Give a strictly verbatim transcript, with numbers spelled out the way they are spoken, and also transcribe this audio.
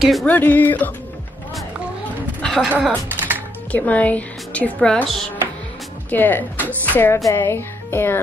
Get ready. Get my toothbrush, get CeraVe, and